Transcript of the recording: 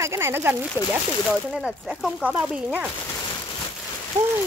Cái này nó gần như kiểu giá sỉ rồi cho nên là sẽ không có bao bì nhá.